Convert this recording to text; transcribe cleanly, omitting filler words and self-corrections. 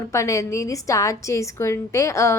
పని అనేది స్టార్ట్ చేసుకుంటే.